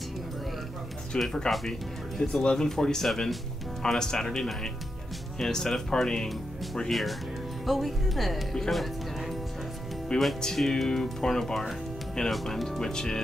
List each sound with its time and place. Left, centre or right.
1.1 s speech: left; by 3.3 s centre
3.8 s speech: centre
6.2 s speech: centre